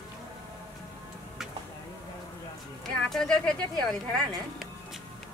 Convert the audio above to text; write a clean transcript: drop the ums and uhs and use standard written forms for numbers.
ये आचरण जैसे जेठिया वाली धरा ना।